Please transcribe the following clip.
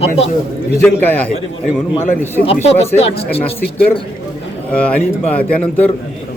Vision काय आहे आणि म्हणून मला निश्चित विश्वास आहे का नाशिककर आणि त्यानंतर.